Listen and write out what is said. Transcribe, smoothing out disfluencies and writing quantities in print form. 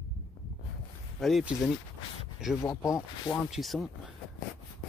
Allez, petits amis, je vous reprends pour un petit son.